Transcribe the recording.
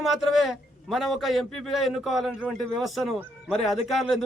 మాత్రమే మనం ఒక ఎంపీపీగా ఎన్నుకోవాలనేటువంటి వ్యవస్థను మరి అధికారులు ఎందుకు?